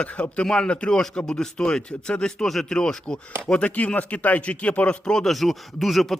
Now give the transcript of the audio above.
Оптимальна трьошка буде стоїть. Це десь теж трьошку. Отакий в нас китайчик є по розпродажу, дуже.